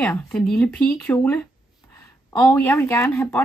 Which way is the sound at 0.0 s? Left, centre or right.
Centre.